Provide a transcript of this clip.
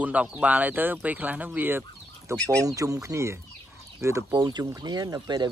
10ក្បាលហើយទៅពេលខ្លះហ្នឹងវាទៅពងជុំគ្នា វាទៅពងជុំគ្នានៅពេលដែល។